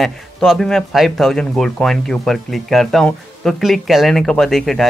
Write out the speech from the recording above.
तो अभी मैं 5000 गोल्ड कॉइन के ऊपर क्लिक करता हूँ। तो क्लिक कर लेने के बाद देखिए।